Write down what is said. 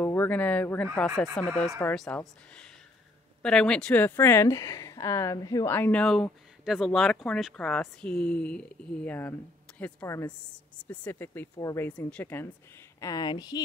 We're gonna process some of those for ourselves. But I went to a friend who I know does a lot of Cornish cross. His farm is specifically for raising chickens, and he